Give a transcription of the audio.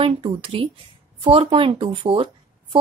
23, 4.24,